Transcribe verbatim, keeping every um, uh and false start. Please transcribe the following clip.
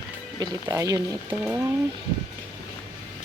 Bili tayo nito.